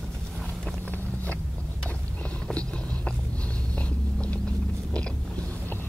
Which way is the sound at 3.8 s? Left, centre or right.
Centre.